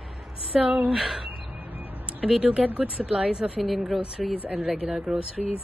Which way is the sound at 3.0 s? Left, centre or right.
Centre.